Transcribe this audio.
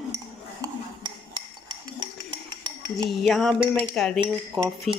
जी यहाँ पे मैं कर रही हूँ कॉफ़ी।